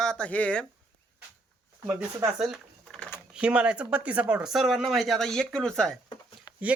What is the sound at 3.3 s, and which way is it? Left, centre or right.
Speech, centre.